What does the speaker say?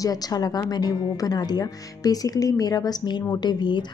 अच्छा लगा मैंने वो बना दिया। बेसिकली मेरा बस मेन मोटिव ये था।